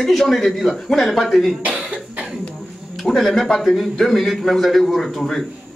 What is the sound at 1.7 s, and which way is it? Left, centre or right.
Cough, right.